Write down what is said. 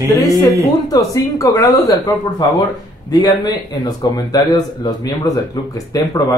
13.5 grados de alcohol, por favor. Díganme en los comentarios los miembros del club que estén probando.